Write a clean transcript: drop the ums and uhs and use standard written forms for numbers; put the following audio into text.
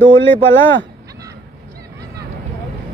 Duli pala.